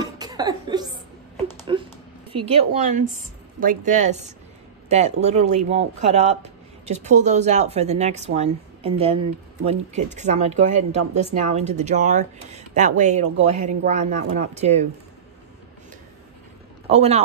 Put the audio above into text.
It goes. If you get ones like this that literally won't cut up, just pull those out for the next one. And then when, because I'm going to go ahead and dump this now into the jar. That way it'll go ahead and grind that one up too. Oh, and I